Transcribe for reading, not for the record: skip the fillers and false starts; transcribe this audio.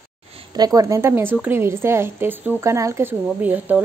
Recuerden también suscribirse a este su canal, que subimos videos todos